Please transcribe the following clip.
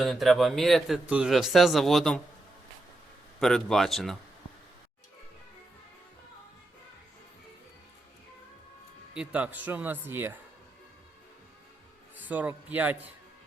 Не треба міряти, тут вже все заводом передбачено. І так, що в нас є? 45.